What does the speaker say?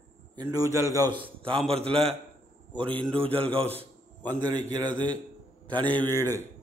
Individual house தாம்பரத்தில் ஒரு individual house வந்திருக்கிறது, தனி வீடு.